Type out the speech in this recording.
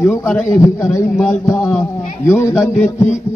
Yoo qara'eef hin qara'in maal ta'a? Yoo dandeettii.